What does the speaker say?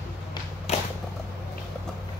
(no speech)